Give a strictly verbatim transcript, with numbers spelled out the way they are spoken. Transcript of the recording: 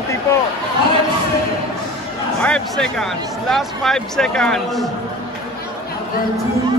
Po. Five seconds. Last five seconds. Number two.